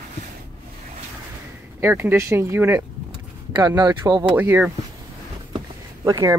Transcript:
Air conditioning unit. Got another 12 volt here. Looking at our